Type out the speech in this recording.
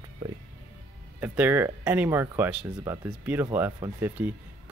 If there are any more questions about this beautiful F-150,